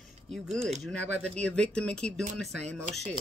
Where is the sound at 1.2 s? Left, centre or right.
Centre.